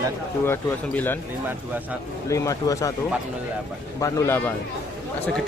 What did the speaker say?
229 521 521 408. 408. Segede.